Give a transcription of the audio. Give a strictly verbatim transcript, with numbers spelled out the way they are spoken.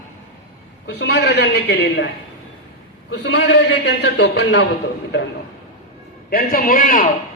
कुसुमाग्रजांनी केलेलं आहे. कुसुमाग्रज हे त्यांचं टोपण नाव होतं मित्रांनो. त्यांचं मूळ नाव.